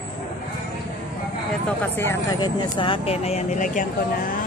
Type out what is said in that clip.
Ito kasi ang kagat niya sa akin. Ayan, nilagyan ko na.